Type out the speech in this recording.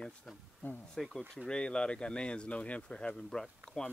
Against them. Sekou Touré, a lot of Ghanaians know him for having brought Kwame.